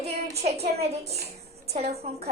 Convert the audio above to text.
Videoyu çekemedik. Telefon.